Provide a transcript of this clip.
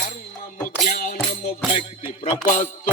ధర్మము జ్ఞానము భక్తి ప్రపత్తు.